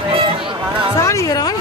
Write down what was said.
साडी हेर है।